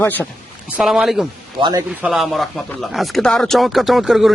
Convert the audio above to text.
ভাইয়ের সাথে। আসসালামু আলাইকুম। ওয়ালাইকুম সালাম রহমতুল্লাহ। আজকে তো আরো চমৎকার চমৎকার গরু।